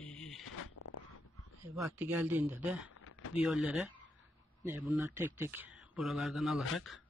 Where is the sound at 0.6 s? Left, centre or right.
Left.